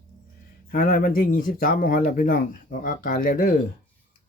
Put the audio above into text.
ฮานอยวันที่ 23 มาฮอดแล้วพี่น้อง ออกอากาศแล้วเด้อ